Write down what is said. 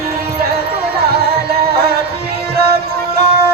गुलाल.